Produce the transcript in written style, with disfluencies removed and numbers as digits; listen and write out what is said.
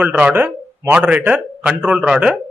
Rod, moderator, control rod.